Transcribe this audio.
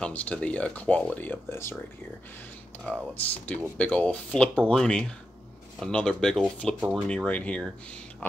Comes to the quality of this right here. Let's do a big ol' flipperoonie. Another big ol' flipperoonie right here.